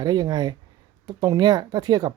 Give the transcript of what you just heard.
ได้ยังไง ตรงเนี้ยถ้าเทียบกับ